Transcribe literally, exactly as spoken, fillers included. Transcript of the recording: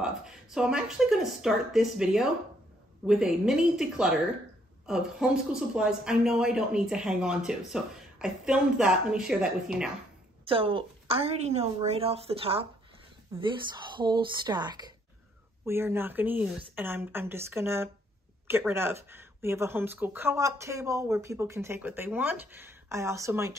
So I'm actually gonna start this video with a mini declutter of homeschool supplies I know I don't need to hang on to. So I filmed that. Let me share that with you now. So I already know right off the top, this whole stack we are not gonna use, and I'm, I'm just gonna get rid of. We have a homeschool co-op table where people can take what they want. I also might